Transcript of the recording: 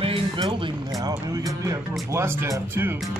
Main building now. I mean, we're blessed to have two.